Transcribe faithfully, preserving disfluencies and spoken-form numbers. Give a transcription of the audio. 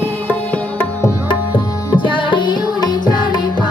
যারে উড়ে যারে।